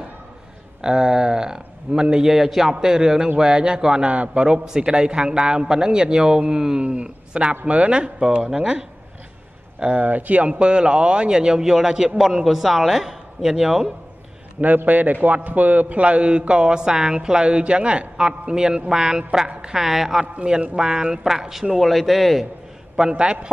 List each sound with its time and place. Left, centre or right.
0.8 s a man's voice: centre
9.8 s a man's voice: right; by 13.9 s centre
14.6 s a man's voice: right; by 20.2 s centre
20.3 s a man's voice: centre
22.9 s a man's voice: centre